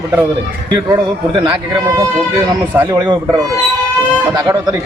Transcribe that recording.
ಬಿಟ್ಟಾರ ಅವ್ರಿ. ಈ ರೋಡ್ ಅದು ಪೂರ್ತಿ 4 ಎಕರೆ ಮಾಡ್ಕೊಂಡು ಪೂರ್ತಿ ನಮ್ಮ ಸಾಲಿ ಒಳಗೆ ಹೋಗ್ಬಿಟ್ಟಾರ ಅವ್ರು. ಮತ್ತು ಆ ಕಡೆ ಹೋಗ್ತಾರೆ.